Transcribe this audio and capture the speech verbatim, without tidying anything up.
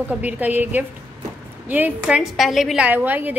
कबीर का ये गिफ्ट, ये फ्रेंड्स पहले भी लाया हुआ है, ये।